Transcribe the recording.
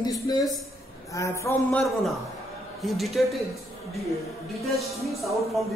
This place from Marvana, he detached means out from.